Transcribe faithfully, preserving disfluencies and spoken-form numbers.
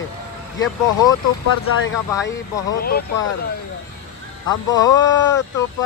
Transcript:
ये बहुत ऊपर जाएगा भाई, बहुत ऊपर, हम बहुत ऊपर।